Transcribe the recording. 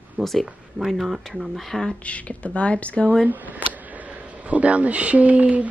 We'll see. Why not turn on the hatch, get the vibes going, pull down the shades.